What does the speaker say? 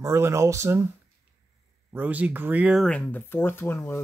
Merlin Olsen, Rosey Grier, and the fourth one was